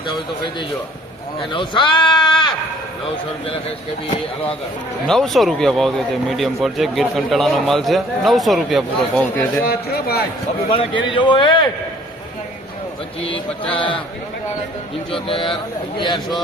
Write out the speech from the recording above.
હોય તો કહી દેજો. એ 900, 900 રૂપિયા લખે કે બી. હાલો આગળ. 900 રૂપિયા ભાવ થયો છે. મીડિયમ પર છે, ગીર કંટાળાનો માલ છે. 900 રૂપિયા પૂરો ભાવ થયો છે. બાપુ, મને કેરી જવો એ 25, 50, 75, 1100.